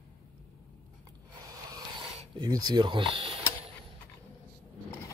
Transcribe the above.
И вид сверху.